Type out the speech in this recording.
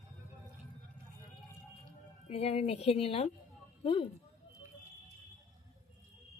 এই যে আমি মেখে নিলাম।